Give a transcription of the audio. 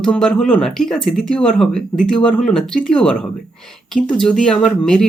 প্রথমবার হলো না, ঠিক আছে, দ্বিতীয়বার হবে, দ্বিতীয়বার হলো না, তৃতীয়বার হবে। কিন্তু যদি আমার মেরিট